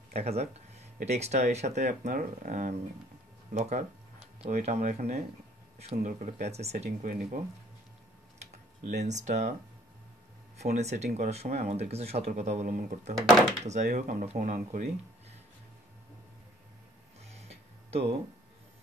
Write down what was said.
দেখা যাক। এটা এক্সট্রা এর সাথে আপনার লকার। তো এটা আমরা এখানে সুন্দর করে প্যাচে সেটিং করে নিব। লেন্সটা ফোনে সেটিং করার সময় আমাদের কিছু সতর্কতা অবলম্বন করতে হবে। তো যাই হোক, আমরা ফোন অন করি। তো।